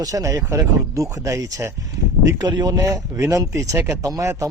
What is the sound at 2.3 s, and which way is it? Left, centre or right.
Speech, right.